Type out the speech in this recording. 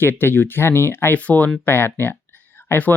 7 จะอยู่แค่นี้ iPhone 8 เนี่ย iPhone